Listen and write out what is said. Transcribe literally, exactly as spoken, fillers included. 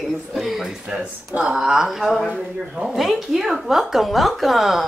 Everybody says. Aw, how Having your home. Thank you. Welcome, welcome.